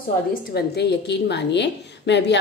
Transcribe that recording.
स्वादिष्ट बनते हैं, यकीन मानिए। मैं अभी।